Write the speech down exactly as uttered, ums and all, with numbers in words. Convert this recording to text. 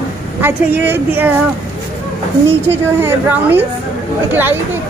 अच्छा, ये नीचे जो है ब्राउनीज, एक लाइट एक।